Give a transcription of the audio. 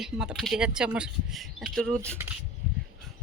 মাথা ফেটে যাচ্ছে আমার, এত রোদ।